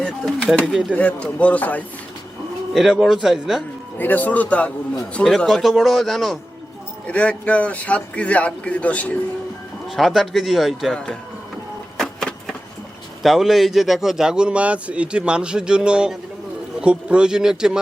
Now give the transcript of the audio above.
তাই দেখি এটা। এই তো বড় সাইজ। এটা বড় সাইজ না? এটা ছোট তা। এটা কত বড় হয় জানো? এটা একটা 7 KG, 8 KG, 10 KG. 7-8 KG হয় এটা একটা। তাহলে এই যে দেখো জাগুর মাছ, এটি মানুষের জন্য খুব প্রয়োজনীয় একটি মাছ।